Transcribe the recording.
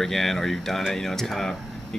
Again, or you've done it. You know, it's kind of, you